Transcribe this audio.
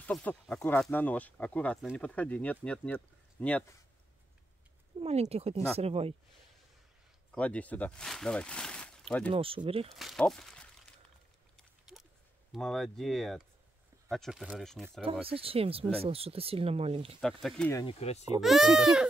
Стоп, стоп. Аккуратно нож. Аккуратно, не подходи. Нет, нет, нет, нет. Маленький хоть не На. Срывай. Клади сюда. Давай. Клади. Нож убери. Оп. Молодец. А что ты говоришь, не Да срывать? Зачем? Смысл, что ты сильно маленький. Так, такие они красивые.